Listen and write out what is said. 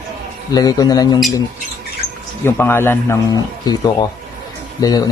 Ilagay ko na lang yung link, yung pangalan ng hito ko. Ilagay ko.